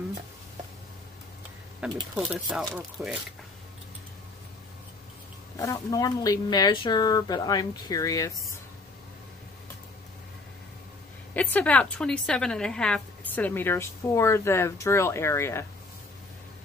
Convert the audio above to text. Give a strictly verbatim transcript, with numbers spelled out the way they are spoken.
Let me pull this out real quick. I don't normally measure, but I'm curious. It's about twenty-seven and a half centimeters for the drill area.